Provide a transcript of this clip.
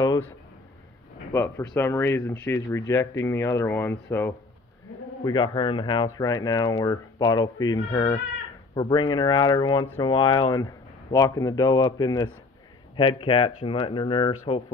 Does, but for some reason she's rejecting the other one, so we got her in the house right now and we're bottle feeding her. We're bringing her out every once in a while and locking the doe up in this head catch and letting her nurse. Hopefully.